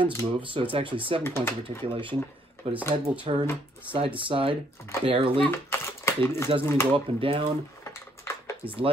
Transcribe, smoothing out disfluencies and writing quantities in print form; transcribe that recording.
Move, so it's actually 7 points of articulation, but his head will turn side to side, barely. It doesn't even go up and down. His